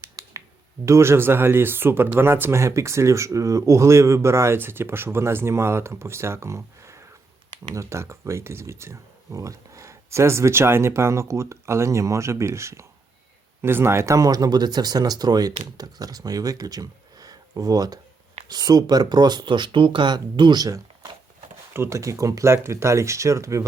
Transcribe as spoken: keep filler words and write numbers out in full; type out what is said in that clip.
Дуже взагалі супер. дванадцять мегапікселів, ш- е, угли вибираються, типу, щоб вона знімала там по-всякому. Ну так, вийти звідси. Вот. Це звичайний, певно, кут, але ні, може, більший. Не знаю, там можна буде це все настроїти. Так, зараз ми її виключимо. Вот. Супер просто штука, дуже. Тут такий комплект, Віталік, щиро тобі.